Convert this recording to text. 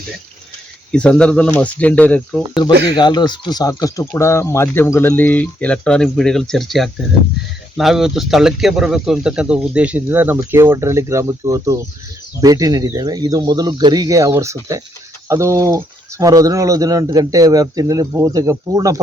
ಈ ಸಂದರ್ಭದಲ್ಲಿ ನಮ್ಮ ಅಸಿಸ್ಟೆಂಟ್ ಡೈರೆಕ್ಟ್ರು ಇದ್ರ ಬಗ್ಗೆ ಈಗ ಆಲ್ಮೋಸ್ಟ್ ಸಾಕಷ್ಟು ಕೂಡ ಮಾಧ್ಯಮಗಳಲ್ಲಿ, ಎಲೆಕ್ಟ್ರಾನಿಕ್ ಮೀಡಿಯಾಗಳಲ್ಲಿ ಚರ್ಚೆ ಆಗ್ತಾಯಿದೆ. ನಾವಿವತ್ತು ಸ್ಥಳಕ್ಕೆ ಬರಬೇಕು ಅಂತಕ್ಕಂಥ ಉದ್ದೇಶದಿಂದ ನಮ್ಮ ಕೆ ವಡ್ರಳ್ಳಿ ಗ್ರಾಮಕ್ಕೆ ಇವತ್ತು ಭೇಟಿ ನೀಡಿದ್ದೇವೆ. ಇದು ಮೊದಲು ಗರಿಗೆ ಆವರಿಸುತ್ತೆ. ಅದು ಸುಮಾರು 17-18 ಗಂಟೆ ವ್ಯಾಪ್ತಿಯಲ್ಲಿ ಬಹುತೇಕ ಪೂರ್ಣ.